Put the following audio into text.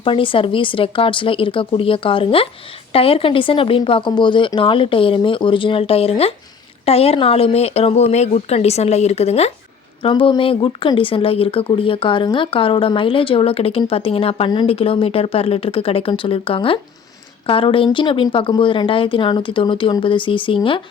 Company service ரெக்கார்ட்ஸில் இருக்கக்கூடிய காருங்க. Tyre condition அப்படின்னு பார்க்கும்போது நாலு டயருமே ஒரிஜினல் டயருங்க. டயர் நாலுமே ரொம்பவுமே குட் கண்டிஷனில் இருக்குதுங்க. ரொம்பவுமே குட் கண்டிஷனில் இருக்கக்கூடிய காருங்க. காரோட மைலேஜ் எவ்வளோ கிடைக்குன்னு பார்த்தீங்கன்னா 12 கிலோமீட்டர் பர் லிட்டருக்கு கிடைக்கும்னு சொல்லியிருக்காங்க. காரோட இன்ஜின் அப்படின்னு பார்க்கும்போது 2499 சிசிங்க.